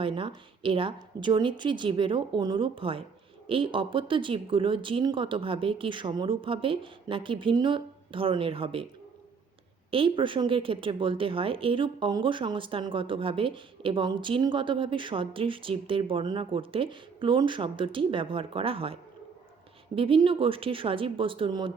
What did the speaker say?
না, এরা জনিত্রী জীবেরও অনুরূপ হয়। এই অপত্য জীবগুলো জিনগতভাবে কি সমরূপ হবে নাকি ভিন্ন ধরনের হবে? এই প্রসঙ্গের ক্ষেত্রে বলতে হয়, এরূপ অঙ্গসংস্থানগতভাবে এবং জিনগতভাবে সদৃশ জীবদের বর্ণনা করতে ক্লোন শব্দটি ব্যবহার করা হয়। বিভিন্ন গোষ্ঠীর সজীব বস্তুর মধ্যে।